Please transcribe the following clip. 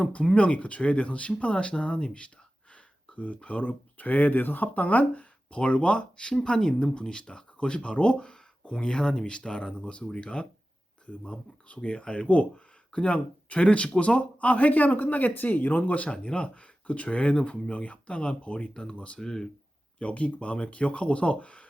분명히 그 죄에 대해서 심판을 하시는 하나님이시다. 그 죄에 대해서 합당한 벌과 심판이 있는 분이시다. 그것이 바로 공의 하나님이시다라는 것을 우리가 그 마음속에 알고 그냥 죄를 짓고서 아, 회개하면 끝나겠지 이런 것이 아니라 그 죄에는 분명히 합당한 벌이 있다는 것을 여기 마음에 기억하고서.